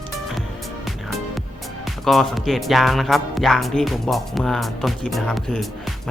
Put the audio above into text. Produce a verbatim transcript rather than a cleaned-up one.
อ่านี่นะครับ แล้วก็สังเกตยางนะครับ ยางที่ผมบอกเมื่อต้นคลิปนะครับ คือ